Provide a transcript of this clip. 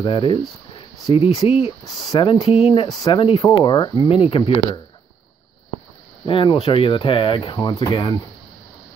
That is CDC 1774 Minicomputer. And we'll show you the tag once again.